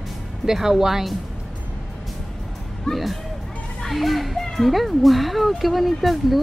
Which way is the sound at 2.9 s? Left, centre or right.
Left.